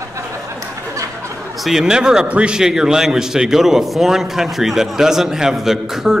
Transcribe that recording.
See, you never appreciate your language till you go to a foreign country that doesn't have the courtesy.